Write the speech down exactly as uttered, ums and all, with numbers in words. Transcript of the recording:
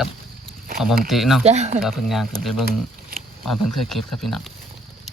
เอาบอมติเนาะ จ้ะ แล้วเพิ่นย่างขึ้นไปเบิ่งว่าเพิ่นเคยเก็บครับพี่น้อง